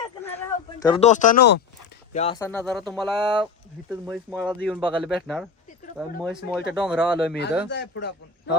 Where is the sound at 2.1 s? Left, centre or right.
Left.